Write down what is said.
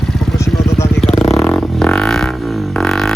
Poprosimy o dodanie gazu.